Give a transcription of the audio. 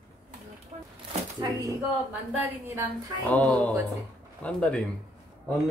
자기 이거 만다린이랑 타임 먹을 거지? 만다린.